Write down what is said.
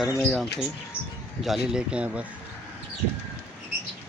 घर में यहाँ से जाली लेके आए बस।